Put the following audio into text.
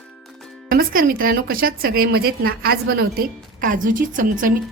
नमस्कार मित्रांनो, कशात सगळे मजेत ना? आज बनवते काजूची चमचमीत.